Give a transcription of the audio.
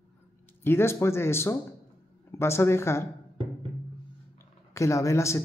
Y después de eso vas a dejar que la vela se